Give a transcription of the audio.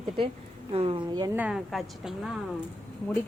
எடுத்துட்டு எண்ணெய் காய்ச்சிட்டோம்னா முடி.